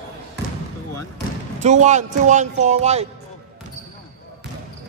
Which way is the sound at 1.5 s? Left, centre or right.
Right.